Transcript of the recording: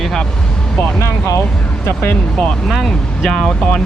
นี่ครับเบาะนั่งเขาจะเป็นเบาะนั่งยาวตอน